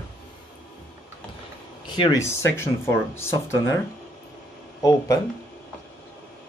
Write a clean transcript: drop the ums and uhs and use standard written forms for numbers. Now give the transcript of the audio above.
Here is section for softener. Open.